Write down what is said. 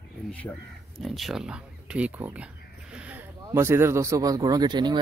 इंशाअल्लाह। इंशाअल्लाह, ठीक हो गया। बस इधर दोस्तों बस घोड़ों की ट्रेनिंग।